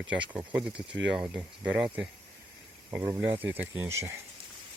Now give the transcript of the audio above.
Тяжко обходити цю ягоду, збирати, обробляти і таке інше.